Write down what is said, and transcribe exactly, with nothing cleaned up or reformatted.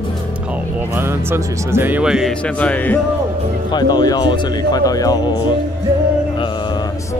好，我们争取时间，因为现在快到要这里快到要呃。